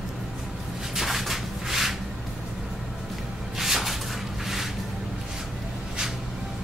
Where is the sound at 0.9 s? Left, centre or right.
Centre.